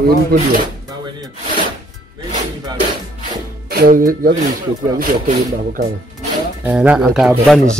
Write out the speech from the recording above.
Wei nipa deɛ. Yɛde stroke a, gye sɛ ɔtɔ wei baako ka ho. Na anka aba ne.